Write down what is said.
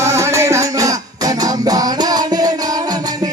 நானே நன்னா தனம் தானே நானே.